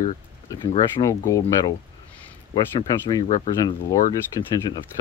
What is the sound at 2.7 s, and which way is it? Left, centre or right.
Speech, centre.